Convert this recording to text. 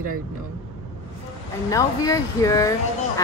Right now. And now we are here.